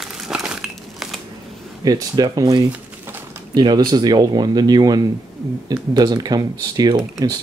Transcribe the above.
It's definitely, you know, this is the old one. The new one, it doesn't come steel.